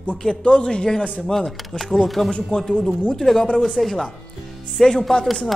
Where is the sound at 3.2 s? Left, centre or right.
Centre.